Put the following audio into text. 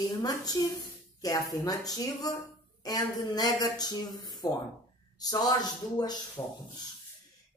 Affirmative, que é afirmativa, and negative form. Só as duas formas.